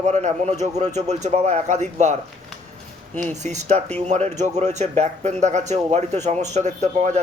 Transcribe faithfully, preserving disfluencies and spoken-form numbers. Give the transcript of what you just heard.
পারেন এমনও যোগ রয়েছে বলছে বাবা একাধিকবার। হুম, সিস্টার টিউমারের যোগ রয়েছে, ব্যাক পেন দেখাচ্ছে, ওভারিতে সমস্যা দেখতে পাওয়া যাচ্ছে।